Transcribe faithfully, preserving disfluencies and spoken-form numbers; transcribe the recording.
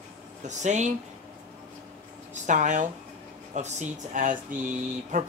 The same style of seats as the purple.